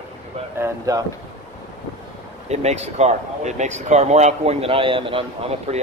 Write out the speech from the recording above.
And it makes the car. It makes the car more outgoing than I am, and I'm a pretty